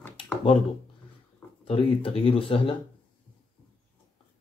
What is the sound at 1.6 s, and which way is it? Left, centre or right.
Speech, left.